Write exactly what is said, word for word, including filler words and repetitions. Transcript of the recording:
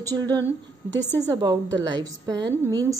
Children, this is about the lifespan, means.